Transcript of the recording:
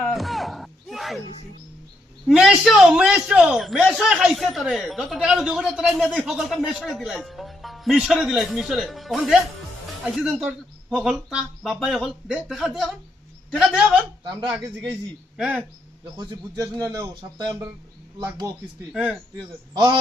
শেষ করে লিছি। মেশো, মেশো, মেশো খাইছে তোরে। যত টেকা রুজি করে তোরে এনে দেই, হকলতা মেশোরে দিলাইস। মিশরে দিলাইস, মিশরে। অখন দে, আইছে দেন তোর হকলতা, বাপ ভাই হকল, দে, টেকা দে অখন। টেকা দে অখন। তা আমরা আগে জিগাইছি। হ্যাঁ। যে কইছি বুঝিয়া শুনা নেও, সপ্তাহে আমরা লাগবো কিস্তি। হ্যাঁ। ঠিক আছে। হ্যাঁ,